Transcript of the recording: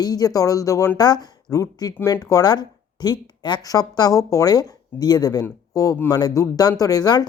এই যে তরল দ্রবণটা রুট ট্রিটমেন্ট করার ঠিক এক সপ্তাহ পরে দিয়ে দেবেন, মানে দুর্দান্ত রেজাল্ট।